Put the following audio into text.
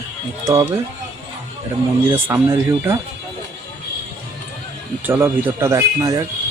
উঠতে হবে। এটা মন্দিরের সামনের ভিউটা। চলো ভিতরটা দেখানো যাক।